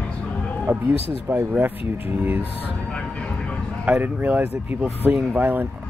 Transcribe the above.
Abuses by refugees. I didn't realize that people fleeing violent